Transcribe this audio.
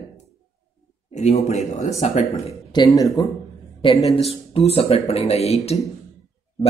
Remove பண்ணியிருக்கோம், அதை separate பண்ணிடுவோம். 10 இருக்கும், 10லேருந்து 2 செப்பரேட் பண்ணிங்கன்னா 8.